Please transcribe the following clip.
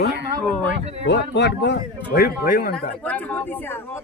పో, పో, అటు పో. భయం భయం అంట.